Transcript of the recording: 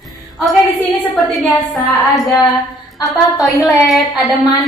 Oke, di sini seperti biasa ada apa toilet, ada mandi.